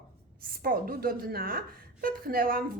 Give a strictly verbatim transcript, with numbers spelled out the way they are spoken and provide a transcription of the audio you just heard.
Spodu do dna wepchnęłam.